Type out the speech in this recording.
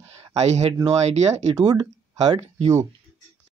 I had no idea it would hurt you.